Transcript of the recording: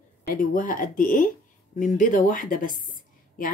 علوها قد إيه من بيضة واحدة بس. يعني.